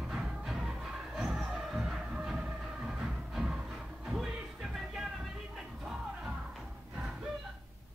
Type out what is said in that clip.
Πού είστε, παιδιά, να με δείτε τώρα!